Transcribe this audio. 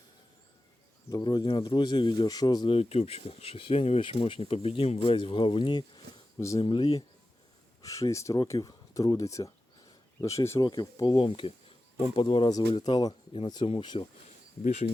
Доброго дня, друзі, відео для ютубчика. Шефеневич мощний победим, весь в говні, в землі, 6 років трудиться. За 6 років поломки. Помпа два рази вилітала, і на цьому все. Більше.